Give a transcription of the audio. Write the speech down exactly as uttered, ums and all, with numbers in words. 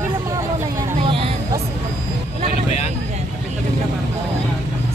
Ilang mga muna yan. Ayan. Okay na ba yan?